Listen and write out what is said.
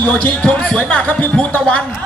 โยชิชมสวยมากครับพี่ภูตะวัน